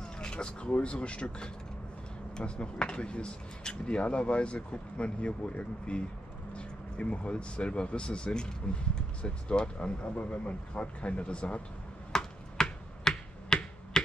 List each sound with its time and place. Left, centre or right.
0.0 s speech: left
12.1 s computer keyboard: centre